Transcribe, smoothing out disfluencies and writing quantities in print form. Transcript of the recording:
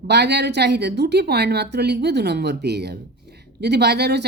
বাজার ও চাহিদা দুটি পয়েন্ট মাত্র লিখবে, 2 নম্বর পেয়ে যাবে। যদি বাজার ও